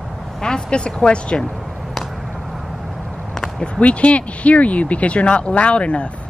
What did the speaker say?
Ask us a question. If we can't hear you because you're not loud enough,